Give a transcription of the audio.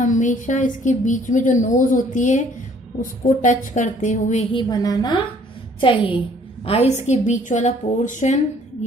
हमेशा इसके बीच में जो नोज होती है उसको टच करते हुए ही बनाना चाहिए। आईज के बीच वाला पोर्शन।